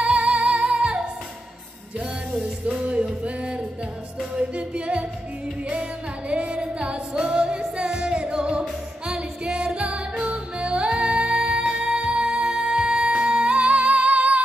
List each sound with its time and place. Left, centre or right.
0.0 s music: right
2.4 s music: right